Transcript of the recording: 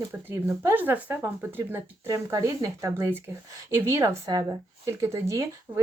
Потрібно. Перш за все, вам потрібна підтримка рідних та близьких і віра в себе. Тільки тоді ви